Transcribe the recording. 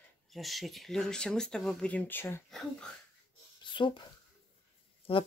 Зашить. Леруся, мы с тобой будем что? Суп.